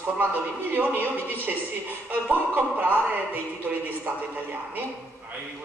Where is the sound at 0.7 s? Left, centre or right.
Right.